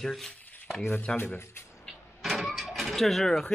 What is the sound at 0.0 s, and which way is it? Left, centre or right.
Speech, centre.